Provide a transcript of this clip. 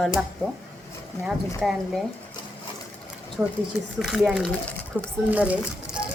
लागतो. आणि अजून काय आणले? छोटीशी सुपली आणली, खूप सुंदर आहे.